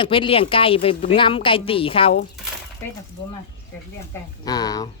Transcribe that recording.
เป็ดเลี้ยงไก่ไปงำไก่ตีเขา เป็ดน่ะบ่มา แต่เลี้ยงไก่ อ้าว